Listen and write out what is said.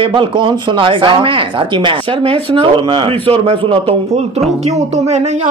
Fable कौन सुनाएगा? Sir मैं। सर जी मैं। सर मैं सुनाऊं? सर मैं। प्लीज सर मैं सुनाता हूँ। फुल थ्रू क्यों तुम्हें नहीं?